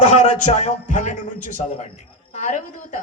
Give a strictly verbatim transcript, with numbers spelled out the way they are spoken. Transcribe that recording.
పదహారు అధ్యాయం పన్నెండు నుంచి చదవండి. ఆరవ దూత.